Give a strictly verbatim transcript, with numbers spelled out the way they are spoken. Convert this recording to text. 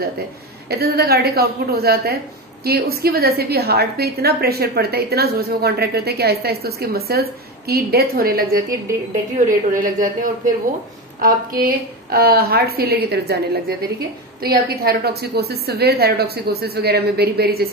जाता है। इतना ज्यादा कार्डियक आउटपुट हो जाता है कि उसकी वजह से भी हार्ट पे इतना प्रेशर पड़ता है, इतना जोर से वो कॉन्ट्रैक्ट करता है कि आहिस्ता आहिस्ता उसके मसल्स की डेथ होने लग जाती है, डेटीरियोरेट होने लग जाते हैं और फिर वो आपके हार्ट फेलियर की तरफ जाने लग जाते हैं, ठीक है। तो ये आपकी thyrotoxicosis, severe thyrotoxicosis वगैरह में, बेरी बेरी जैसी।